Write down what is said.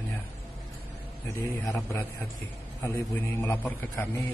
Jadi harap berhati-hati. Lalu ibu ini melapor ke kami.